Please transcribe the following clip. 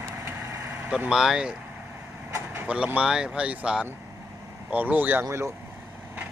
ต้นไม้ ผลไม้ภาคอีสาน ออกลูกยังไม่รู้